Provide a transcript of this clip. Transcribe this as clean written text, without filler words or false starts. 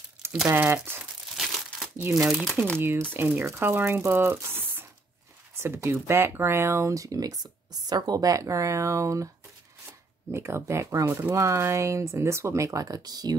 that, you know, you can use in your coloring books to do backgrounds. You can make a circle background, make a background with lines, and this will make like a cute